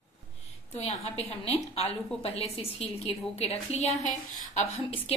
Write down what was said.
तो यहाँ पे हमने आलू को पहले से छील के धो के रख लिया है। अब हम इसके